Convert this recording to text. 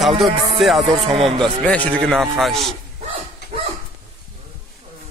Savdo 23 000 сомон будааст. Мешуди ки нархаш.